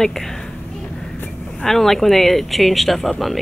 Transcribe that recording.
I don't like when they change stuff up on me.